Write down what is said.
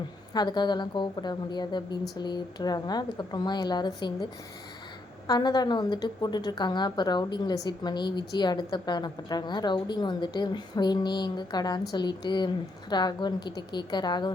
அதுக்காகலாம் கோவப்பட முடியாது அப்படின்னு சொல்லிட்டுறாங்க. அதுக்கப்புறமா எல்லோரும் சேர்ந்து அன்னதானம் வந்துட்டு போட்டுட்ருக்காங்க. அப்போ ரவுடிங்களை செட் பண்ணி விஜய் அடுத்த பிளானை பண்ணுறாங்க. ரவுடிங் வந்துட்டு வேணே எங்கே கடான்னு சொல்லிட்டு ராகவன் கிட்டே கேட்க, ராகவன்.